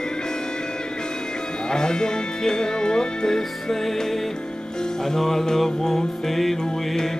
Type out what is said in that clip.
I don't care what they say, I know our love won't fade away.